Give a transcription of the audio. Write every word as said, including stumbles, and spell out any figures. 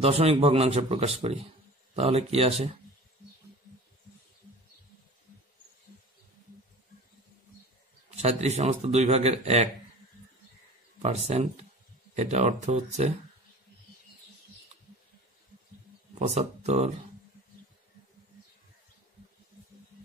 দশমিক ভগ্নাংশে প্রকাশ করি, তাহলে কি আসে? সাঁইত্রিশ সমস্ত দুই ভাগের এক পার্সেন্ট, এটা অর্থ হচ্ছে পঁচাত্তর।